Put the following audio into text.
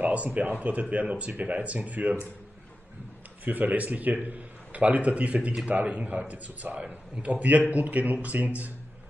Draußen beantwortet werden, ob sie bereit sind, für verlässliche, qualitative digitale Inhalte zu zahlen. Und ob wir gut genug sind,